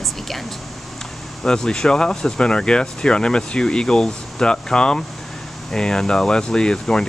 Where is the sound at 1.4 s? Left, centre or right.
Centre.